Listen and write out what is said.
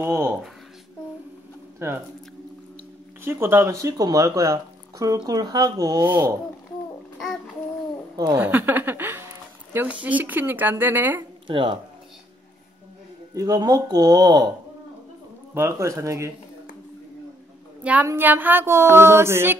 자, 씻고 다음에 씻고 뭐 할 거야? 쿨쿨하고. 어. 역시 시키니까 안 되네. 자, 이거 먹고 뭐 할 거야, 저녁에? 냠냠하고. 여기 넣으세요.